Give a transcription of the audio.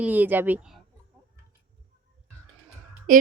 মিলিয়ে যাবে।